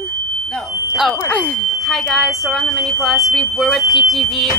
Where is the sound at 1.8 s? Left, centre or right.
Centre.